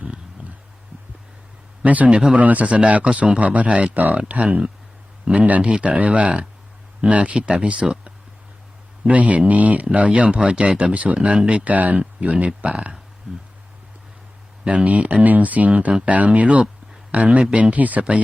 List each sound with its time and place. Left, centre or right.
1.8 s speech: right
2.1 s speech: right
2.4 s speech: right
3.9 s speech: right
4.3 s speech: right
5.7 s speech: right
9.0 s speech: right
11.7 s speech: right
14.8 s speech: right